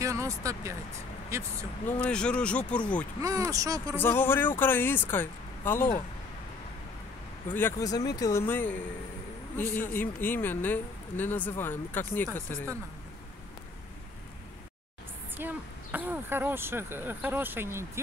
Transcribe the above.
95. И все. Ну, вони ж жопу рвуть. Ну, что порвут? Заговори українською. Алло. Як ви замітили, ми Ну, ім'я не називаємо, як Стас, некоторые. Останавливай. Всем хорошей недели.